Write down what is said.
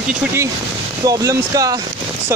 छोटी छोटी प्रॉब्लम्स का।